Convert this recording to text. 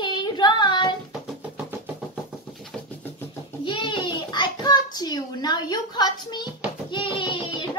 Run! Yay, I caught you. Now you caught me. Yay,